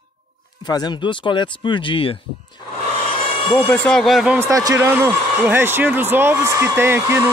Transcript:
Fazemos duas coletas por dia. Bom, pessoal, agora vamos estar tirando o restinho dos ovos que tem aqui no